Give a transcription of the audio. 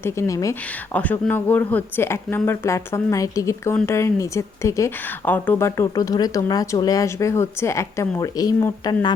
থেকে নেমে অশোকনগর হচ্ছে 1 নম্বর প্ল্যাটফর্ম, মানে টিকিট কাউন্টারের নিচের থেকে অটো বা টোটো ধরে তোমরা চলে আসবে হচ্ছে একটা মোড়। এই মোড়টার নাম।